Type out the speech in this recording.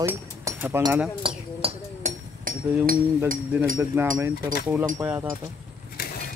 Na pang ano? Ito yung dinagdag namin pero kulang pa yata to.